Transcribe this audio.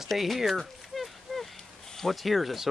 Stay here. What's here? Is it so